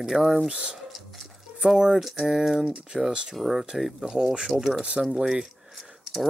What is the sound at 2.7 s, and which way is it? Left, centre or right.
Speech, right.